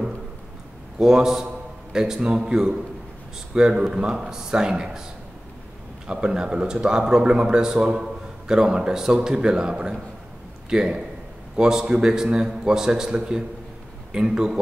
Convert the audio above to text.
Cos એક્સનો cube square રૂટમાં sine x આપણને આપેલો છે. તો આ પ્રોબ્લેમ આપણે સોલ્વ કરવા માટે સૌથી પહેલાં આપણે કે કોસ ક્યુબ એક્સને કોસ એક્સ લખીએ ઇન્ટુ.